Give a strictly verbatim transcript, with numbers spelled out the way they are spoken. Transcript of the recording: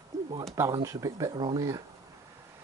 It might balance a bit better on here.